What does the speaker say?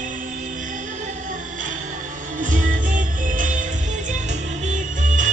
(no speech)